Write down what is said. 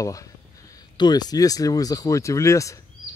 То есть, если вы заходите в лес,